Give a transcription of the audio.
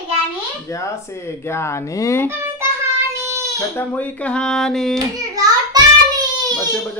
ज्ञानी, ज्ञा से ज्ञानी, कहानी खत्म हुई कहानी। बसे।